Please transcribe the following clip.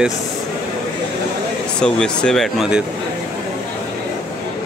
2600 बॅटमध्ये.